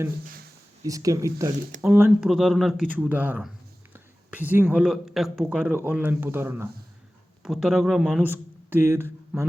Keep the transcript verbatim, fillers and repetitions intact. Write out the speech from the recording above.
Scam ইত্যাদি। Online প্রতারণার কিছু উদাহরণ। ফিশিং হলো এক প্রকারের অনলাইন প্রতারণা। প্রতারকরা মানুষদের।